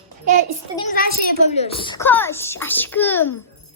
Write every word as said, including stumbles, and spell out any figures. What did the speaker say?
Yani istediğimiz her şeyi yapabiliyoruz. Koş aşkım.